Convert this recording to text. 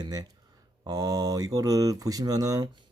네. 이거를 보시면은.